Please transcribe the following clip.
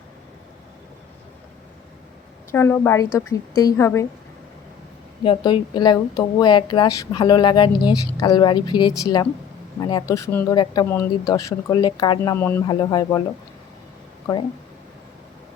চলো, বাড়ি তো ফিরতেই হবে, যতই লাগুক, তবুও একরাশ ভালো লাগা নিয়ে কাল বাড়ি ফিরেছিলাম। মানে এত সুন্দর একটা মন্দির দর্শন করলে কার না মন ভালো হয় বলো করে।